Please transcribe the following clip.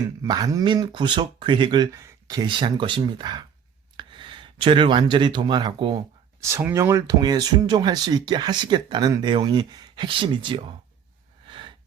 만민 구속 계획을 계시한 것입니다. 죄를 완전히 도말하고 성령을 통해 순종할 수 있게 하시겠다는 내용이 핵심이지요.